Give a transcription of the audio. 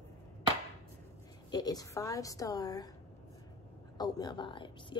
It is 5-star oatmeal vibes.